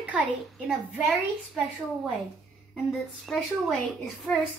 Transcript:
Cut it in a very special way. And the special way is first.